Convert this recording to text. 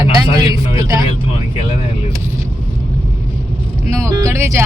అడ్డంగా తీసుకుంటా. వెళ్తున్నావు, ఇంకెళ్ళనే లేదు. నువ్వు ఒక్కడివి.